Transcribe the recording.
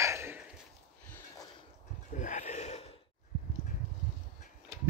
Good.